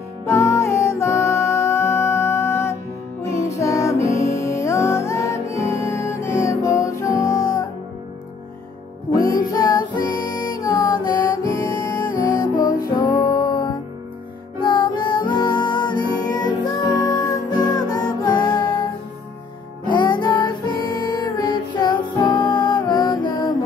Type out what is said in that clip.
By and by, we shall meet on the beautiful shore. We shall sing on the beautiful shore the melodious songs of the blessed, and our spirit shall sorrow no more.